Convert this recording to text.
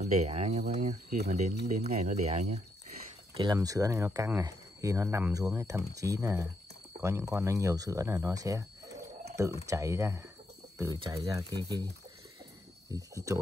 Đẻ nhá các bác nhá, khi mà đến ngày nó đẻ nhá, cái lầm sữa này nó căng này, khi nó nằm xuống ấy, thậm chí là có những con nó nhiều sữa là nó sẽ tự chảy ra cái chỗ.